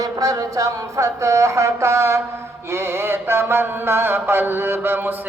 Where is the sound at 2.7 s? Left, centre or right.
Right.